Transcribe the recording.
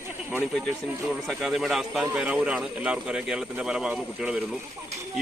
Morning fighters insurance അക്കാദമിയുടെ ആസ്ഥാനം പേരാവൂരാണ്. എല്ലാവർക്കും അറിയാം, കേരളത്തിന്റെ പല ഭാഗത്തും കുട്ടികൾ വരുന്നു. ഈ